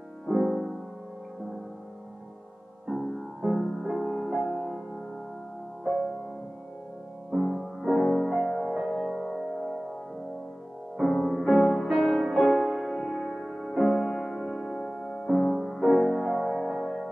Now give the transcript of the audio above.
(no speech)